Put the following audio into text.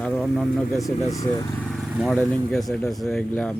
আর অন্য অন্য ক্যাসেট আছে, মডেলিং ক্যাসেট আছে, এগুলা।